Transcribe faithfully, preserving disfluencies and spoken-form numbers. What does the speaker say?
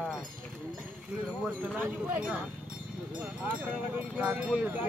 तिकडे वर तर लागलो. काय बोलत.